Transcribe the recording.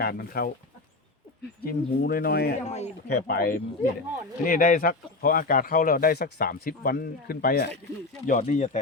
าศมันเข้า จิ้มหูน้อยๆอะแค่ไปมีดทีนี้ได้สักพออากาศเข้าแล้วได้สัก30วันขึ้นไปอ่ะ ยอดนี่จะแตก